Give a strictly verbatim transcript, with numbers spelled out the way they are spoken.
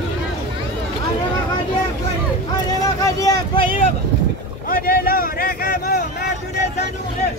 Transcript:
خانه.